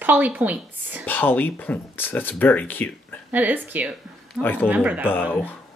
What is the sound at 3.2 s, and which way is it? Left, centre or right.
A woman's voice, right.